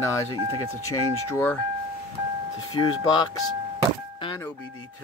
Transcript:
Recognize it, you think it's a change drawer. It's a fuse box and OBD2.